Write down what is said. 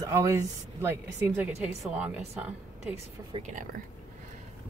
Always, like, it seems like it takes the longest, huh? It takes for freaking ever.